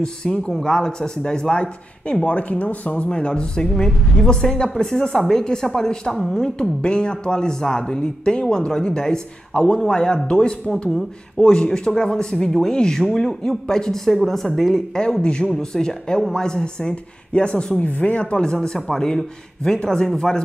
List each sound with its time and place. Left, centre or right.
0.0 s a woman's voice: centre
6.8 s a man's voice: centre